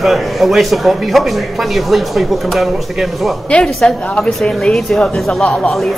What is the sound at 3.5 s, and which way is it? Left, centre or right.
Speech, centre.